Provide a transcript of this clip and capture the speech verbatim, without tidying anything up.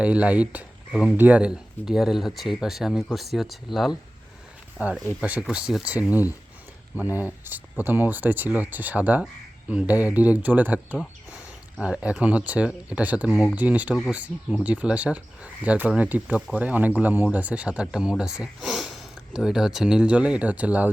এই লাইট এবং DRL, DRL হচ্ছে এই পাশে আমি করছি হচ্ছে লাল, আর এই পাশে করছি হচ্ছে নীল। মানে প্রথম অবস্থায় ছিল হচ্ছে সাদা, ডিরেক্ট জ্বলে থাকতো। আর এখন হচ্ছে এটার সাথে মুগজি ইনস্টল করছি, মুগজি ফ্ল্যাশার, যার কারণে টিপটপ করে। অনেকগুলো মোড আছে, সাত আটটা মোড আছে। তো এটা হচ্ছে নীল জ্বলে, এটা হচ্ছে লাল।